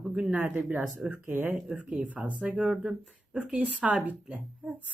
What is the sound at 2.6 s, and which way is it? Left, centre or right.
Speech, centre.